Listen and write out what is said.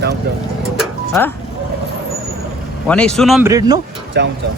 હા, ઓની શું નામ બ્રીડનું? ચાઉ ચાઉ.